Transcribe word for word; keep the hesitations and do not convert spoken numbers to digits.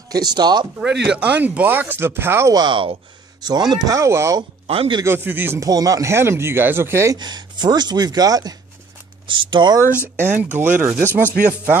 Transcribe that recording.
Okay, stop. Ready to unbox the powwow. So on the powwow, I'm gonna go through these and pull them out and hand them to you guys, okay? First, we've got Stars and Glitter. This must be a fountain.